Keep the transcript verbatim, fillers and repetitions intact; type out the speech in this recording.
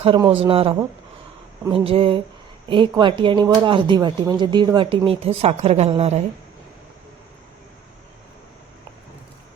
मोजणार आहोत, म्हणजे एक वाटी आणि वर अर्धी वाटी, म्हणजे दीड वाटी मी इथे साखर घालणार आहे.